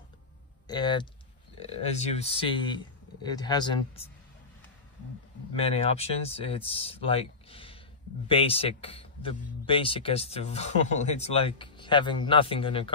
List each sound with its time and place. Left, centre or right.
0.7 s speech: centre
5.6 s speech: centre